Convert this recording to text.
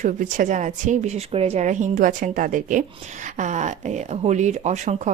শুভেচ্ছা জানাচ্ছি, বিশেষ করে যারা হিন্দু আছেন তাদেরকে হোলির অসংখ্য।